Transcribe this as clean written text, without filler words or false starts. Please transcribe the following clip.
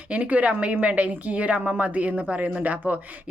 എനിക്കൊരു അമ്മയും വേണ്ട, എനിക്ക് ഈ ഒരു അമ്മ മതി എന്ന് പറയുന്നുണ്ട്. അപ്പോൾ